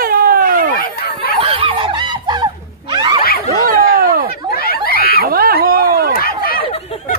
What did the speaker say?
¡Duro! ¡Abajo!